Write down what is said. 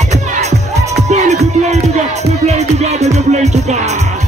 Booli fépp lay dugga, fépp lay dugga te ñëpp lay dugga.